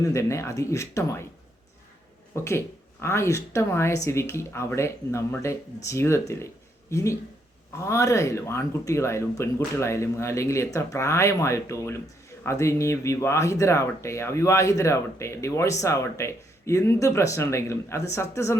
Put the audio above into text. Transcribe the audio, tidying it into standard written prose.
തന്നെ അത് ഇഷ്ടമായി. ഓക്കെ, ആ ഇഷ്ടമായ സ്ഥിതിക്ക് അവിടെ നമ്മുടെ ജീവിതത്തിൽ ഇനി ആരായാലും, ആൺകുട്ടികളായാലും പെൺകുട്ടികളായാലും, അല്ലെങ്കിൽ എത്ര പ്രായമായിട്ട് പോലും, അത് ഇനി വിവാഹിതരാവട്ടെ അവിവാഹിതരാവട്ടെ ഡിവോഴ്സ് ആവട്ടെ, എന്ത് പ്രശ്നമുണ്ടെങ്കിലും അത് സത്യസന്ധ.